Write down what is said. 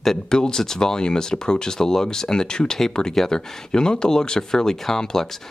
that builds its volume as it approaches the lugs, and the two taper together. You'll note the lugs are fairly complex.